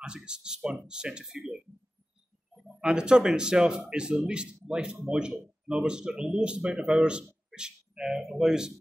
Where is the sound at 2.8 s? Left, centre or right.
Centre.